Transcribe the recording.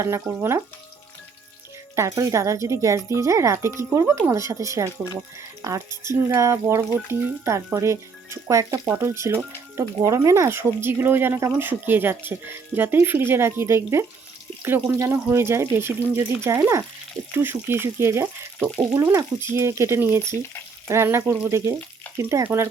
রান্না করব না। তারপরে ওই দাদার যদি গ্যাস দিয়ে যায়, রাতে কি করব তোমাদের সাথে শেয়ার করব। আর চিচিঙ্গা, বরবটি, তারপরে কয়েকটা পটল ছিল। তো গরমে না সবজিগুলোও যেন কেমন শুকিয়ে যাচ্ছে, যতই ফ্রিজে রাখি দেখবে কীরকম যেন হয়ে যায়, বেশি দিন যদি যায় না একটু শুকিয়ে শুকিয়ে যায়। তো ওগুলো না কুচিয়ে কেটে নিয়েছি রান্না করব দেখে, কিন্তু এখন আর।